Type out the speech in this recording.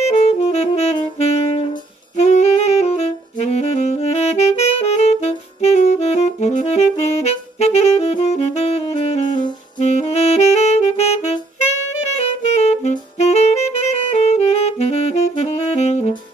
(no speech)